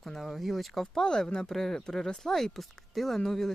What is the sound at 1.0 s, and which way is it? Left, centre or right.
Speech, centre.